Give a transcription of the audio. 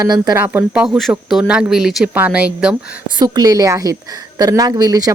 नंतर आपण पाहू शकतो नागवेलीचे पानं एकदम सुकलेले आहेत. तर नागवेलीच्या